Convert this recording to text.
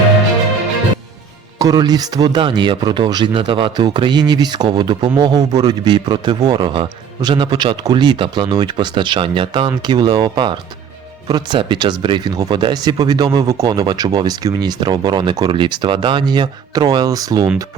Королівство Данія продовжить надавати Україні військову допомогу в боротьбі проти ворога. Вже на початку літа планують постачання танків «Леопард». Про це під час брифінгу в Одесі повідомив виконувач обов'язків міністра оборони Королівства Данія Троелс Лунд.